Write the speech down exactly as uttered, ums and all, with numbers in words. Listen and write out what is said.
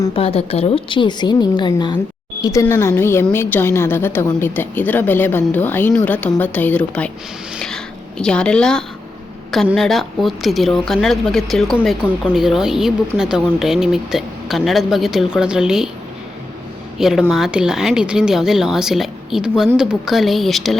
ಸಂಪಾದಕರು ಚಿ C Ninganna ಅಂತ. ಇದನ್ನು ನಾನು ಎಮ್ ಎಗೆ ಜಾಯ್ನ್ ಆದಾಗ ತಗೊಂಡಿದ್ದೆ. ಇದರ ಬೆಲೆ ಬಂದು ಐನೂರ ತೊಂಬತ್ತೈದು ರೂಪಾಯಿ. ಯಾರೆಲ್ಲ ಕನ್ನಡ ಓದ್ತಿದ್ದೀರೋ, ಕನ್ನಡದ ಬಗ್ಗೆ ತಿಳ್ಕೊಬೇಕು ಅಂದ್ಕೊಂಡಿದ್ದೀರೋ, ಈ ಬುಕ್ನ ತಗೊಂಡ್ರೆ ನಿಮಗೆ ಕನ್ನಡದ ಬಗ್ಗೆ ತಿಳ್ಕೊಳ್ಳೋದ್ರಲ್ಲಿ ಎರಡು ಮಾತಿಲ್ಲ. ಆ್ಯಂಡ್ ಇದರಿಂದ ಯಾವುದೇ ಲಾಸ್ ಇಲ್ಲ. ಇದು ಒಂದು ಬುಕ್ಕಲ್ಲೇ ಎಷ್ಟೆಲ್ಲ.